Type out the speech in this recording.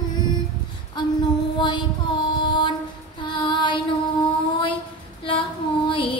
อำนวยพรชายน้อยละห้อย